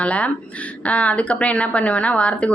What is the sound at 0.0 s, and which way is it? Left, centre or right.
A woman's voice, left.